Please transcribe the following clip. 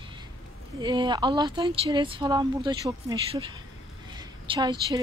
Allah'tan çerez falan burada çok meşhur. Çay, çerez.